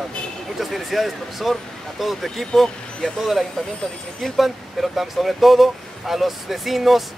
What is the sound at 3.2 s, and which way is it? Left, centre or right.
Speech, centre.